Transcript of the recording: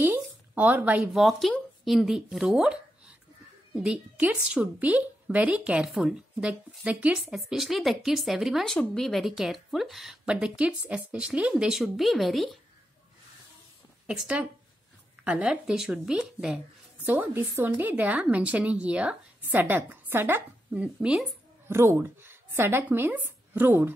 Or while walking in the road, the kids should be very careful. The kids, especially the kids, everyone should be very careful, but the kids especially, they should be very extra alert, they should be there. So this only they are mentioning here. Sadak. Sadak means road. Sadak means road.